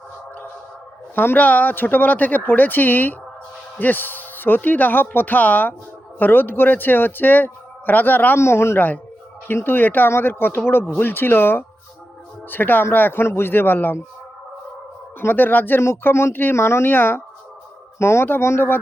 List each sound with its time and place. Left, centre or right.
1.1 s speech: left
1.4 s speech: left
8.4 s a man's voice: left
9.6 s speech: left
15.2 s speech: left
18.0 s a man's voice: left